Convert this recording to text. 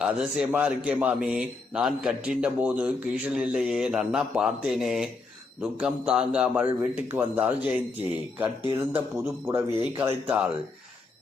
அதிசயமா இருக்கே மாமி, நான் கட்டின்ற போது கீழல் இல்லையே, நன்னா பார்த்தேனே. துக்கம் தாங்காமல் வீட்டுக்கு வந்தாள் ஜெயந்தி. கட்டியிருந்த புது புடவையை கலைத்தாள்.